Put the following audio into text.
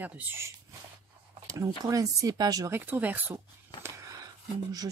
Dessus. Donc pour les pages recto verso, donc je